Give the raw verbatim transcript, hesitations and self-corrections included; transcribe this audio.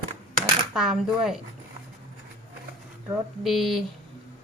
แล้วก็ตามด้วย รสดี